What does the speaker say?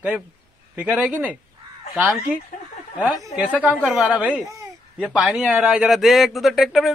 कहीं फिक्र है कि नहीं काम की? हाँ? कैसा काम करवा रहा भाई? ये पानी आ रहा है, जरा देख, तू तो ट्रैक्टर में।